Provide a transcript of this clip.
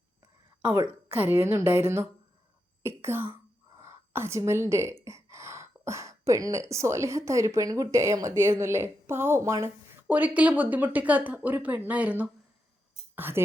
അവൾ കരയുന്നുണ്ടായിരുന്നു. ഇക്ക, അജ്മലിന്റെ പെണ്ണ് സോലിഹത്തായൊരു പെൺകുട്ടിയായാൽ മതിയായിരുന്നല്ലേ? പാവമാണ്, ഒരിക്കലും ബുദ്ധിമുട്ടിക്കാത്ത ഒരു പെണ്ണായിരുന്നു. അതെ.